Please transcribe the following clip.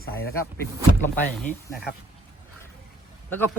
ใส่แล้วก็ปิดกดลงไปอย่างนี้นะครับ แล้วก็